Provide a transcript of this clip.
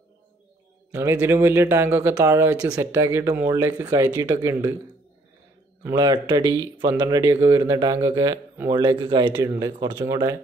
ഞങ്ങൾ ഇതിലും വലിയ ടാങ്കൊക്കെ താഴെ വെച്ച് സെറ്റാക്കിയിട്ട് മുകളിലേക്ക് കയറ്റിയിട്ടൊക്കെ ഉണ്ട്. നമ്മൾ 8 അടി 12 അടിയൊക്കെ വരുന്ന ടാങ്കൊക്കെ മുകളിലേക്ക് കയറ്റിയിട്ടുണ്ട്. കുറച്ചും കൂടെ.